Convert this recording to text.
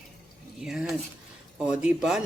Yan. O, di ba?